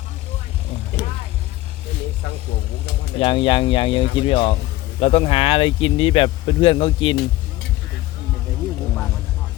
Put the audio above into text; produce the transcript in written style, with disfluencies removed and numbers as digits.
แค่นี้สั่งขัวหมูยังบ่ได้ ยังคิดไม่ออก เราต้องหาอะไรกินที่แบบเพื่อนๆเขากิน